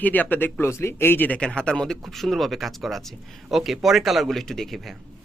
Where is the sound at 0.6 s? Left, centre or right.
Left.